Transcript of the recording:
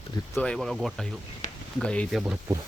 तर इथं आहे बघा गोठा, ह्यो गाय इथे भरपूर.